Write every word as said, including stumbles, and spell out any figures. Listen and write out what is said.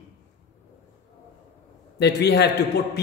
That we have to put.